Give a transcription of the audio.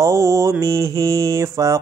قومه.